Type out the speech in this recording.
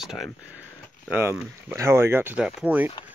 Time. But how I got to that point